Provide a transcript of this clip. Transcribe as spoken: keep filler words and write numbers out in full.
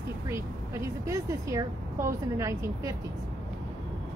Sixty-three, but his business here closed in the nineteen fifties.